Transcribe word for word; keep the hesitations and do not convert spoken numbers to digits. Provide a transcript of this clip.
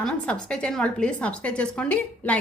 Channel subscribe చేయని వాళ్ళు please subscribe చేసుకోండి, లైక్.